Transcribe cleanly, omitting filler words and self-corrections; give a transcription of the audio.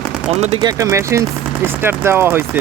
অন্যদিকে একটা machine start দেওয়া হয়েছে।